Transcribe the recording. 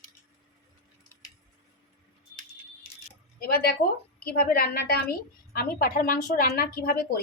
এবার দেখো কিভাবে রান্নাটা আমি পাঁঠার মাংস রান্না কিভাবে করি।